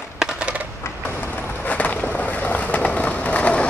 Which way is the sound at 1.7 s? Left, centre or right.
Left.